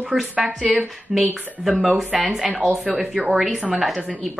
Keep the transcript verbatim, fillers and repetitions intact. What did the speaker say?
Perspective makes the most sense. And also if you're already someone that doesn't eat